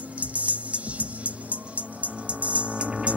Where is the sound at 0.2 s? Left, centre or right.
Right.